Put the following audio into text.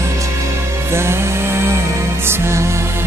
The time.